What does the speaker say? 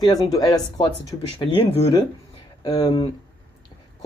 Wieder so ein Duell, das Kroatien typisch verlieren würde.